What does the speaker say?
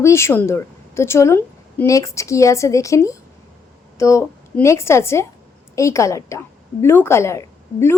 খুবই সুন্দর। তো চলুন নেক্সট কী আছে দেখে নিই। তো নেক্সট আছে এই কালারটা, ব্লু কালার।